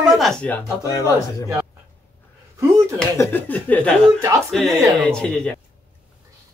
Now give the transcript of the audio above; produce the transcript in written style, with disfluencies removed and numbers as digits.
話やん、例え話。いや、ふーってないのよ。ふーって熱くねえやろ。いやいやいやいや。